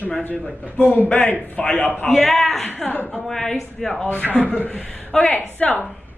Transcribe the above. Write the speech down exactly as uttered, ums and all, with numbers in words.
Reminds me of like the boom bang firepower. Yeah. Oh my, I used to do that all the time. Okay, so.